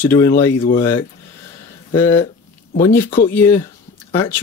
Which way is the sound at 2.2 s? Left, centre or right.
Left.